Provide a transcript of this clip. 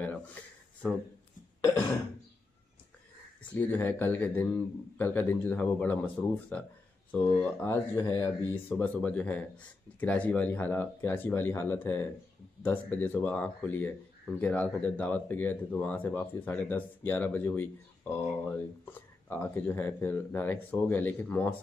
वगैरह। सो इसलिए जो है कल का दिन जो था वो बड़ा मसरूफ़ था। सो आज जो है अभी सुबह सुबह जो है कराची वाली हालत है। 10 बजे सुबह आँख खुली है। उनके रात में जब दावत पे गए थे तो वहाँ से वापसी 10:30-11 बजे हुई और आके जो है फिर डायरेक्ट सो गए। लेकिन मौसम।